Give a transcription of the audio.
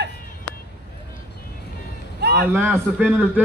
Our last event of the day.